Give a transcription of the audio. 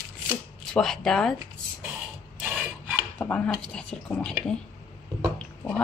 6 وحدات. طبعا هاي فتحت لكم وحدة.